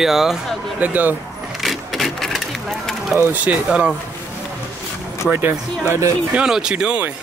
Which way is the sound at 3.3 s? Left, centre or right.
Right.